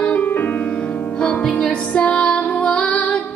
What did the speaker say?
Hoping there's someone.